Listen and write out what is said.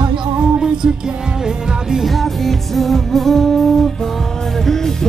My own way to get, and I'll be happy to move on.